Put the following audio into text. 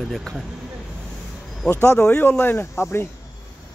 देखा उस्ताद, होई ऑनलाइन अपनी।